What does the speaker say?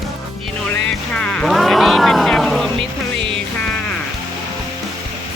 เมนูแรกค่ะ อันนี้เป็นยำรวมมิตรทะเลค่ะ